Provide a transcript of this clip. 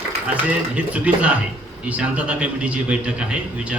असे हे चुकीचं आहे. ही शांतता कमिटीची बैठक आहे. विचार.